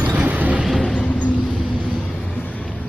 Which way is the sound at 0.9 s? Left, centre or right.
Left.